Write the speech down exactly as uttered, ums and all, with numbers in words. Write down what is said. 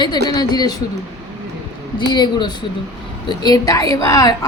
তাই তো? এটা না জিরে শুধু, জিরে গুঁড়ো শুধু। তো এটা এবার।